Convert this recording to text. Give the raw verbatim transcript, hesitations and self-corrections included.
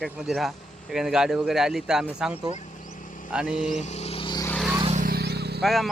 कॉन्टॅक्टमध्ये राहा. एखादी गाडी वगैरे आली तर आम्ही सांगतो. आणि बघा मग.